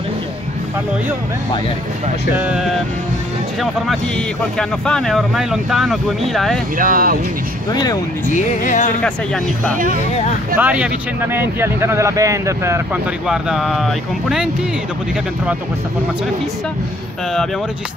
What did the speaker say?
Parlo io? Vai, Eric. Ci siamo formati qualche anno fa, ne è ormai lontano 2011. 2011, circa 6 anni fa. Vari avvicendamenti all'interno della band per quanto riguarda i componenti, dopodiché abbiamo trovato questa formazione fissa, abbiamo registrato.